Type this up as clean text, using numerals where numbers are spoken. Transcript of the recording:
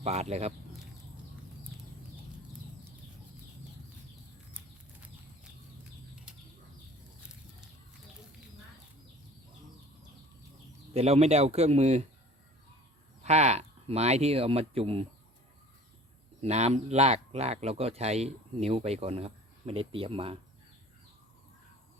ปาดเลยครับ แต่เราไม่ได้เอาเครื่องมือ ผ้าไม้ที่เอามาจุ่ม น้ำลากเราก็ใช้นิ้วไปก่อนนะครับ ไม่ได้เตรียมมา